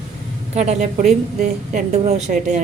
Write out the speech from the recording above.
കടലപ്പൊടിയും ഇത് 2 പ്രാവശ്യമായിട്ട് ഞാൻ.